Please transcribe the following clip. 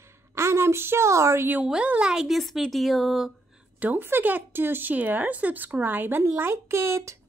And I'm sure you will like this video. Don't forget to share, subscribe and like it.